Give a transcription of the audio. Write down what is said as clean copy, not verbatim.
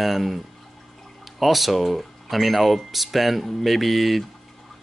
And also, I mean, I'll spend maybe